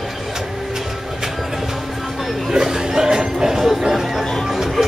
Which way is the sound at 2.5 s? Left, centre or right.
Centre.